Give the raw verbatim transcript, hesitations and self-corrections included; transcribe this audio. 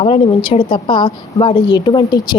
కావాలని ఉంచాడు తప్ప వాడు ఎటువంటి.